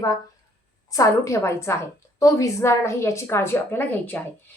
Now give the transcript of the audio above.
चालू ठेवायचा आहे. तो विझणार नाही याची काळजी आपल्याला घ्यायची आहे.